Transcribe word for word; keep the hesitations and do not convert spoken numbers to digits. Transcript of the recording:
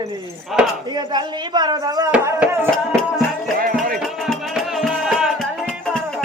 ఇక తల్లి పార్వతవ్వ, పార్వతవ్వ. తల్లి.